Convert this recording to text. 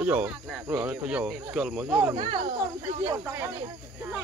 Yo, rồi, yo, kơl mơ̆ yo.